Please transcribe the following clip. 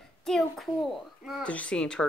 They're cool. Did you see any turtles?